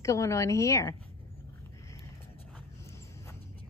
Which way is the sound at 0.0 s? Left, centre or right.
Centre.